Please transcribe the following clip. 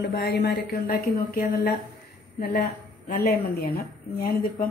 ഭാര്യമാരൊക്കെ ഉണ്ടാക്കി നോക്കിയാൽ നല്ല നല്ല നല്ല ചമ്മന്തിയാണ്. ഞാനിതിപ്പം.